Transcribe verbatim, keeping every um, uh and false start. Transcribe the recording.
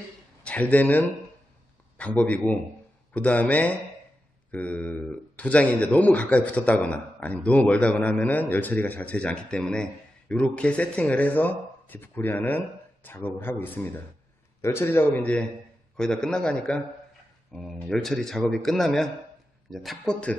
잘 되는 방법이고, 그 다음에 그 도장이 이제 너무 가까이 붙었다거나 아니면 너무 멀다거나 하면은 열처리가 잘 되지 않기 때문에 이렇게 세팅을 해서 디프코리아는 작업을 하고 있습니다. 열처리 작업이 이제 거의 다 끝나가니까 어, 열처리 작업이 끝나면 이제 top coat.